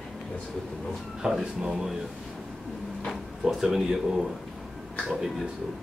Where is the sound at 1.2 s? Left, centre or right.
Centre.